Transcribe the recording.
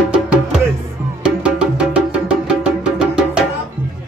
Bass.